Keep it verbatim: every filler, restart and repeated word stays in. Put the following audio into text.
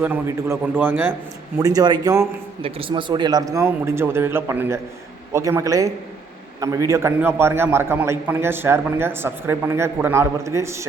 நம்ம வீட்டுக்குள்ளே கொண்டு வாங்க. முடிஞ்ச வரைக்கும் இந்த கிறிஸ்மஸோடு எல்லாத்துக்கும் முடிஞ்ச உதவிகளை பண்ணுங்கள். ஓகே மக்களே, நம்ம வீடியோ கண்டினியூவாக பாருங்கள். மறக்காமல் லைக் பண்ணுங்கள், ஷேர் பண்ணுங்கள், சப்ஸ்கிரைப் பண்ணுங்கள். கூட நாலு பேர்த்துக்கு.